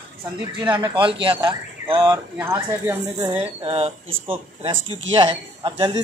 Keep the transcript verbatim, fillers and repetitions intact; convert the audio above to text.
संदीप जी ने हमें कॉल किया था और यहाँ से अभी हमने जो है इसको रेस्क्यू किया है। अब जल्दी।